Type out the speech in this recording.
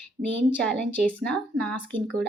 నేను ఛాలెంజ్ చేసిన నా స్కిన్ కూడా.